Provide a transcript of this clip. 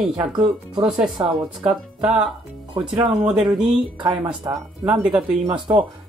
100プロセッサーを使ったこちらのモデルに変えました。なんでかと言いますと、